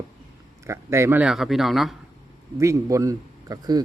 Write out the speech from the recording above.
ก็ได้มาแล้วครับพี่น้องเนาะ วิ่งบนก็คือ